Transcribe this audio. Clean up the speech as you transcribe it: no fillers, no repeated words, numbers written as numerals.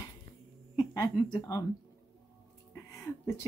And the